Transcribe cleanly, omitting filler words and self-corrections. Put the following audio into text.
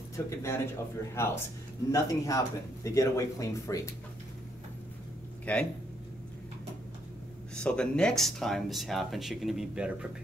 Took advantage of your house. Nothing happened. They get away clean free. Okay? So the next time this happens, you're going to be better prepared.